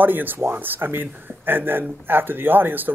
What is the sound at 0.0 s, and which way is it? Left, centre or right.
Speech, right.